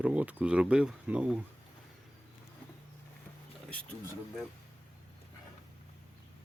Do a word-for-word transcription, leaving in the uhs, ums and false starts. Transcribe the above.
Проводку зробив нову. Ось тут зробив.